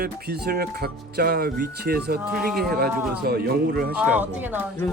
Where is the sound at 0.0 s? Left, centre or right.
Right.